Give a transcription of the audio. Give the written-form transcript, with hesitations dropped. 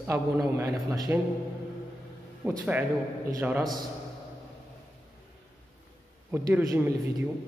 ابوناو معنا في la chaîne وتفعلوا الجرس وديروا j'aime الفيديو.